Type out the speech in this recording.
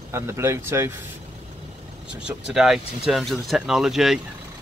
And the Bluetooth, so it's up to date in terms of the technology.